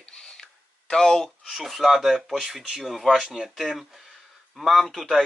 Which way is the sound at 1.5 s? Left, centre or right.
Centre.